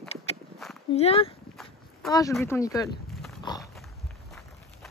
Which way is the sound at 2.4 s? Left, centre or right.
Centre.